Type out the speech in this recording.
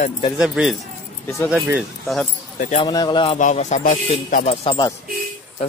"That is a bridge, this was a bridge." তাৰপিছত তেতিয়া মানে ক'লে, "চাবাছ, চাবাছ।"